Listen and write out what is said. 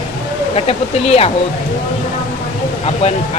कठपुतली आहोत आपण.